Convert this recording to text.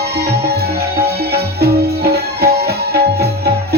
(no speech)